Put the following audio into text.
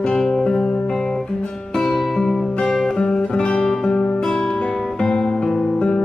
(no speech)